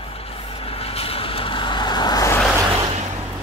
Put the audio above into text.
(no speech)